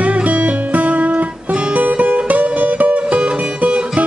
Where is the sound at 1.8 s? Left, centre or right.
Right.